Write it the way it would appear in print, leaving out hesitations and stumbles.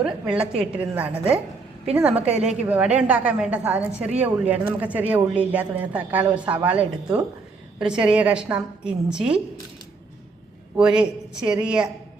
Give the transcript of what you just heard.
വെള്ളത്തിൽ ഇട്ടിരുന്നതാണിത്. പിന്നെ നമുക്കതിലേക്ക് വട ഉണ്ടാക്കാൻ വേണ്ട സാധനം ചെറിയ ഉള്ളിയാണ്. നമുക്ക് ചെറിയ ഉള്ളി ഇല്ലാത്തതുകൊണ്ട് ഞാൻ തക്കാളി ഒരു സവാള എടുത്തു, ഒരു ചെറിയ കഷ്ണം ഇഞ്ചി, ഒരു ചെറിയ